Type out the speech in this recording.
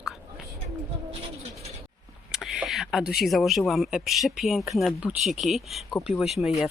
A Dusi założyłam przepiękne buciki. Kupiłyśmy je.